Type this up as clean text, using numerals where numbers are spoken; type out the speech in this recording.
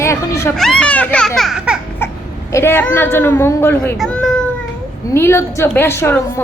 এখনই সব কিছু ছেড়ে দেন, এটাই আপনার জন্য মঙ্গল হইব। নির্লজ্জ বেশরম।